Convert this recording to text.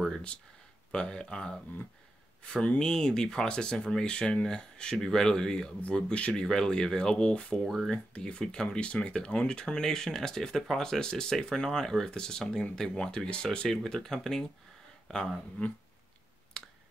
Words. But for me, the process information should be readily available for the food companies to make their own determination as to if the process is safe or not, or if this is something that they want to be associated with their company.